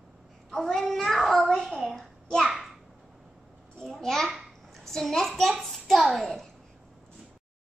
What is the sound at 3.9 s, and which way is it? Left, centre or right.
A woman's voice, centre.